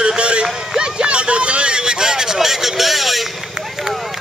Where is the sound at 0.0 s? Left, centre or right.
Right.